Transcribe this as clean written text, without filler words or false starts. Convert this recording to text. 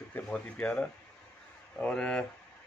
सकते हैं, बहुत ही प्यारा। और।